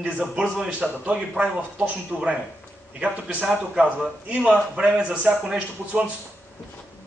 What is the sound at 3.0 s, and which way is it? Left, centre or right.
Speech, right.